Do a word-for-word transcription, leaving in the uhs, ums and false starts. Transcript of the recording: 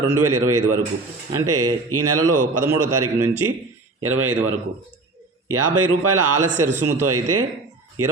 రెండు వేల ఇరవై ఐదు వరకు, అంటే ఈ నెలలో పదమూడో తారీఖు నుంచి ఇరవై ఐదు వరకు యాభై రూపాయల ఆలస్య రుసుముతో అయితే.